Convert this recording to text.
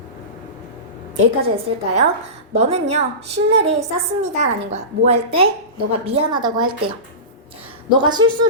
여기까지 했을까요? 너는요, 신뢰를 쌓습니다 라는 거야. 뭐 할 때? 너가 미안하다고 할 때요. 너가 실수를